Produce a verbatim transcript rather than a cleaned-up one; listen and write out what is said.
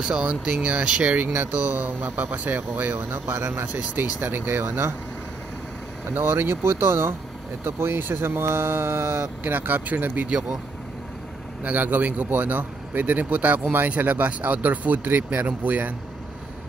Sa onting uh, sharing na to, mapapasaya ko kayo, no? Parang nasa States na rin kayo, no? Panoorin niyo po ito, no? Ito po yung isa sa mga kinakapture na video ko na gagawin ko po, no? Pwede rin po tayo kumain sa labas. Outdoor food trip, meron po yan.